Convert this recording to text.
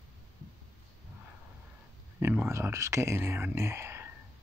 You might as well just get in here, haven't you?